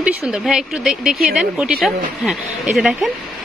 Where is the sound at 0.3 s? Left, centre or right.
Centre.